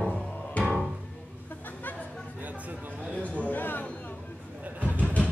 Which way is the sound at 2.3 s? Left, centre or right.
Right.